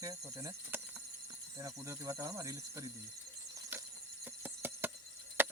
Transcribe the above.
છે, તો તેને તેના કુદરતી વાતાવરણમાં રિલીઝ કરી દઈએ.